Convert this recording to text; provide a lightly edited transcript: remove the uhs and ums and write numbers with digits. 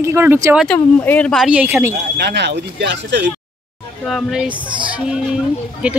কি করে ঢুকছে? হয়তো এর বাড়ি এইখানেই। না না, ওইদিক দিয়ে আসে তো। তো আমরা এসেছি গেটের।